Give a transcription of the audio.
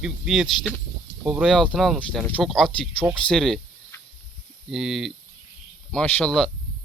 Bir yetiştim. Kobrayı altına almıştı yani. Çok atik, çok seri. Maşallah.